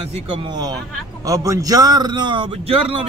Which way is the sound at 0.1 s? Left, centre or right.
Right.